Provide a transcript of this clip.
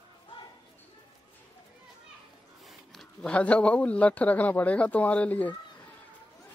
राजा बाबू लठ रखना पड़ेगा तुम्हारे लिए।